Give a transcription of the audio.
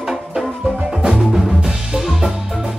(no speech)